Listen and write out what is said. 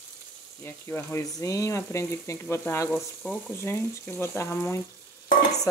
E aqui o arrozinho, aprendi que tem que botar água aos poucos, gente, que eu botava muito.